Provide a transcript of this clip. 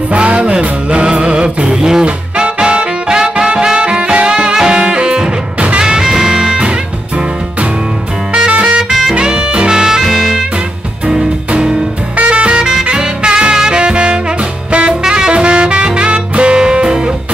Violent love to you.